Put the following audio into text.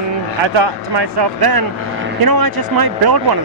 I thought to myself then, you know, I just might build one of